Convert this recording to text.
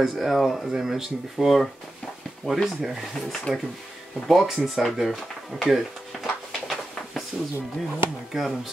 L, as I mentioned before. What is there? It's like a box inside there. Okay. It's still zoomed in. Oh my god, I'm